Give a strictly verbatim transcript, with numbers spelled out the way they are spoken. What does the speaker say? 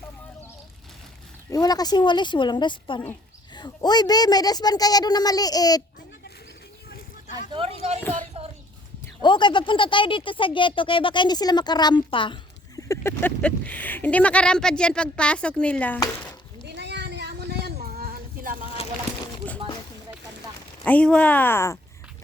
Eh, wala kasing walis, walang daspan. Oh. Uy, be, may daspan kaya doon na maliit. Ay, sorry, sorry, sorry, sorry. Okay, papunta tayo dito sa ghetto kaya baka hindi sila makarampa. Hindi makarampa dyan pagpasok nila. Hindi na yan, hayaan mo na yan. Mga ano sila, mga walang good manners and right conduct. Aywa.